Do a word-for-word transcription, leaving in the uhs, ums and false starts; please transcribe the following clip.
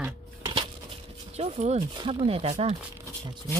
좁은 화분에다가 나중에.